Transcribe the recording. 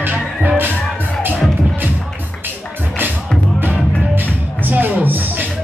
Cyrus.